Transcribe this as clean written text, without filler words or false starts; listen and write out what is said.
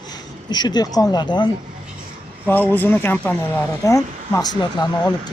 Shu dehqonlardan va o'zini kompaniyalaridan mahsulotlarni olib.